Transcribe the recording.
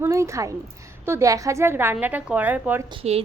কখনোই খাইনি। তো দেখা যাক রান্নাটা করার পর খেয়ে।